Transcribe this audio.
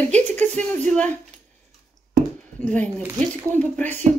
Энергетика сыну взяла. Два энергетика он попросил.